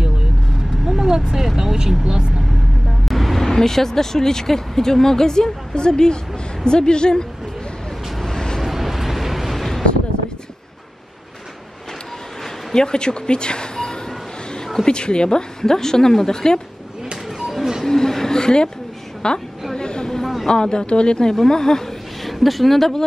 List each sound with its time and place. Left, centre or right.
0.8 s vehicle: centre
1.6 s speech: centre
3.1 s vehicle: centre
3.4 s a woman's voice: centre
8.3 s vehicle: left
8.5 s vehicle: centre
9.6 s a sound: centre
12.7 s a woman's voice: left
17.8 s vehicle: centre
19.2 s a woman's voice: left
19.7 s a sound: left
20.4 s a woman's voice: left
22.2 s speech: centre